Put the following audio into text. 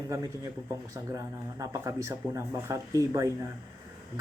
Gamitin niyo po pangkonsagra na napakabisa po ng makatibay na.